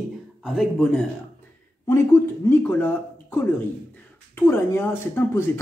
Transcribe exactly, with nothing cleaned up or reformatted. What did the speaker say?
Avec bonheur. On écoute Nicolas Collery. Tourania s'est imposé.